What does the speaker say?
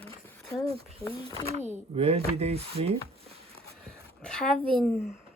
Two page. Where did they sleep? Cabin.